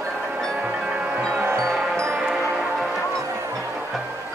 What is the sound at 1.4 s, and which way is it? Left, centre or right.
Music, right.